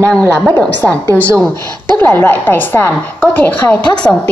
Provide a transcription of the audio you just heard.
Năng là bất động sản tiêu dùng, tức là loại tài sản có thể khai thác dòng.